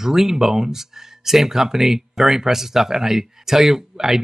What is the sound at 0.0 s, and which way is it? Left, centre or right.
Speech, centre.